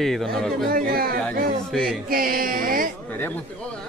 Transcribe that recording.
Sí, don Habacuc. Este año. Sí. ¿Qué? Esperemos.